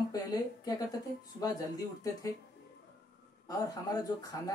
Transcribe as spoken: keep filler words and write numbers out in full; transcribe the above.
पहले क्या करते थे, सुबह जल्दी उठते थे और हमारा जो खाना।